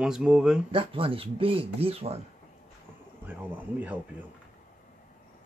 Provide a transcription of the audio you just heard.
One's moving. That one is big. This one. Wait, hold on. Let me help you.